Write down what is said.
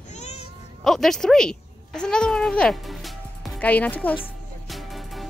Oh, there's three. There's another one over there. Guy, you're not too close.